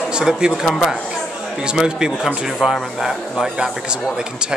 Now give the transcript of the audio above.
So that people come back, because most people come to an environment like that because of what they can take.